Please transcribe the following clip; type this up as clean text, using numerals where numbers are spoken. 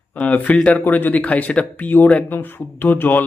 Filter করে যদি খাই, সেটা পিওর একদম শুদ্ধ জল।